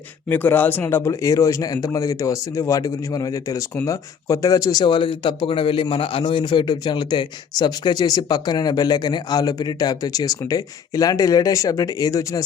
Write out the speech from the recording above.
మీకు రావాల్సిన డబ్బులు ఏ రోజున ఎంతమందికి అయితే వస్తుంది, వాటి గురించి మనం అయితే తెలుసుకుందాం. కొత్తగా చూసే వాళ్ళైతే తప్పకుండా వెళ్ళి మన అను info YouTube channel అయితే సబ్స్క్రైబ్ చేసి పక్కన బెల్ ఐకాన్ని ఆల్లో పెట్టి ట్యాప్ చేసుకుంటే ఇలాంటి లేటెస్ట్ అప్డేట్ ఏది వచ్చినా.